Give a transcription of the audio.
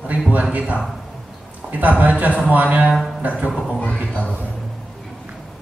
Ribuan kitab. Kita baca semuanya tidak cukup umur kita, Bapak.